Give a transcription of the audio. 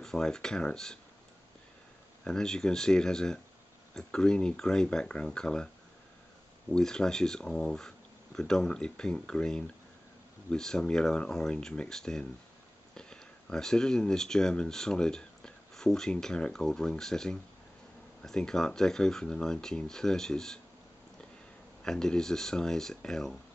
5 carats, and as you can see it has a greeny grey background colour with flashes of predominantly pink green with some yellow and orange mixed in. I've set it in this German solid 14 karat gold ring setting, I think Art Deco from the 1930s, and it is a size L.